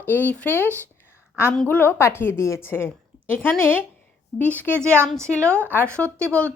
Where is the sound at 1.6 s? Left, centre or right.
Left.